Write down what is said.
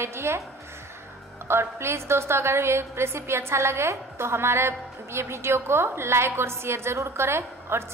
Ready है। और please दोस्तों, अगर ये रेसिपी अच्छा लगे तो हमारे ये वीडियो को लाइक और शेयर ज़रूर करें और।